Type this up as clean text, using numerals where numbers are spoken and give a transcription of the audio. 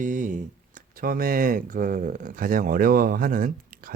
처음에 그 가장 어려워하는.